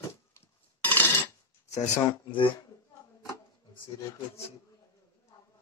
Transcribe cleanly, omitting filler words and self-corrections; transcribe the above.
ശേഷം ഇത് മിക്സിയിലേക്ക് വെച്ച്.